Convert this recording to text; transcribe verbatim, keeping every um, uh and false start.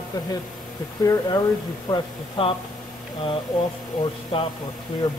To hit to clear errors, you press the top uh, off or stop or clear.